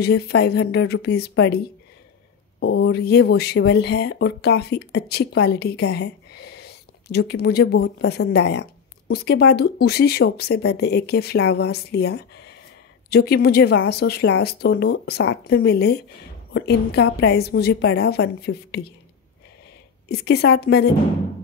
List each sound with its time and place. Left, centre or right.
0.0 s speech: left
2.6 s speech: left
20.1 s speech: left